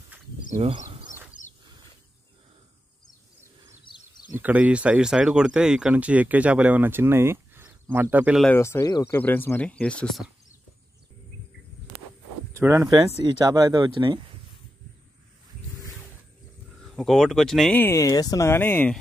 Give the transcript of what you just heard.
ఇదిగో ఇక్కడ ఈ సైడ్ కొడితే ఇక్కడ నుంచి ఎక్కే చేపలు ఏమన్నా చిన్నవి మట్ట పిల్లలు అవి వస్తాయి. ఓకే ఫ్రెండ్స్, మరి వేసి చూస్తాం. చూడండి ఫ్రెండ్స్, ఈ చేపలు అయితే వచ్చినాయి, ఒక ఓటుకు వచ్చినాయి. వేస్తున్నా కానీ.